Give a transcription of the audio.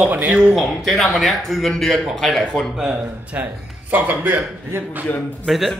6 คิวของเจ๊ดำวันนี้คือเงินเดือนของใครหลายคน เออใช่ 2-3 เดือน เฮียกูเยิน ไม่ได้